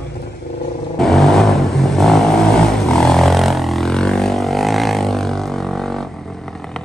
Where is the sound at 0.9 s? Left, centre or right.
Centre.